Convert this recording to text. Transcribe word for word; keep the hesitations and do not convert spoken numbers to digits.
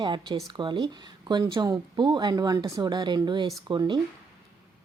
Add చేసుకోవాలి. కొంచెం ఉప్పు అండ్ వంట సోడా రెండు వేసుకోండి.